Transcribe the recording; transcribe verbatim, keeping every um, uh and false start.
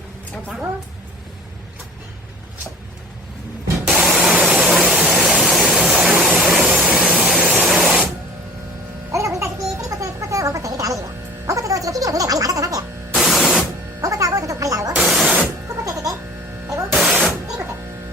이렇게 하고 여기서 보시다시피 three coat, two coat, one coat 이렇게 나눠지고요. One coat도 지금 피비로 굉장히 많이 맞았던 상태예요. One coat하고 저쪽 발이 나오고 two coat 했을 때 그리고 three coat.